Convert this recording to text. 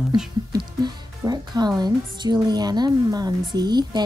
Brooke Collins, Juliana Manzi,